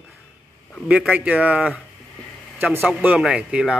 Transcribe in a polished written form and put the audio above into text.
Biết cách chăm sóc bơm này thì là.